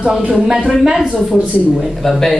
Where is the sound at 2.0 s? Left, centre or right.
Centre.